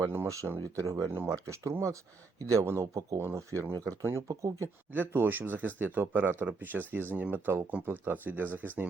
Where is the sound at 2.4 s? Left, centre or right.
Right.